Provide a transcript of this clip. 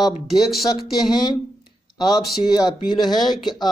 आप देख सकते हैं। आपसे ये अपील है कि।